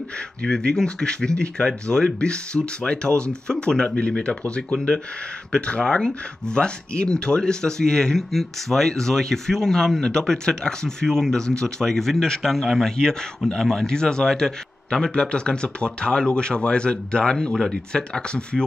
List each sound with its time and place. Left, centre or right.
0.5 s a man's voice: left
4.7 s a man's voice: centre